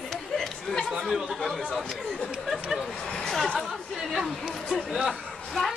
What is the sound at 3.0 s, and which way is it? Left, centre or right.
Speech, centre.